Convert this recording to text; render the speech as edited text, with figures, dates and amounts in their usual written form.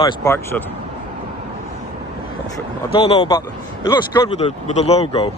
Nice bike shed. I don't know about it looks good with the logo.